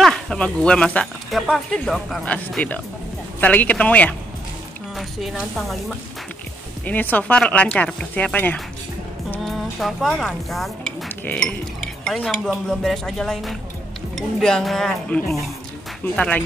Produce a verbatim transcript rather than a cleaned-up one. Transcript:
Lah sama gue masa? Ya pasti dong, Kang. Pasti dong. Bentar lagi ketemu ya? Masih nanti tanggal lima. Oke. Ini so far lancar persiapannya? Hmm, so far lancar. Oke. Paling yang belum-belum beres aja lah ini. Undangan. Mm-mm. Bentar lagi.